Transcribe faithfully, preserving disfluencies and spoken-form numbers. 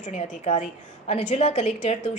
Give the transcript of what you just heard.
ચૂંટણી અધિકારી અને જિલ્લા કલેક્ટર.